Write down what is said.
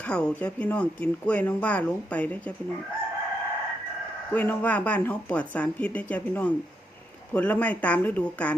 ข้าวจ้ะพี่น้องกินกล้วยน้ำว้าลงไปเด้อจ้ะพี่น้อง กล้วยน้ำว้าบ้านเฮาปลอดสารพิษเด้อจ้ะพี่น้อง ผลไม้ตามฤดูกาล